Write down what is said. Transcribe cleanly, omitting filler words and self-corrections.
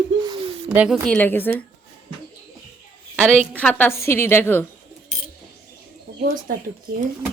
দেখো কি লিখেছে। আর এই খাতার সিঁড়ি দেখো। অবস্থাটুকু।